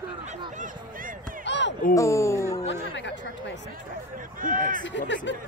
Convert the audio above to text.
Oh. One time I got trucked by a Sentra. Ooh, nice. Love to see it.